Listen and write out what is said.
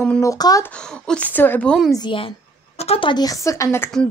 النقاط وتستوعبهم مزيان. فقط غادي يخصك انك.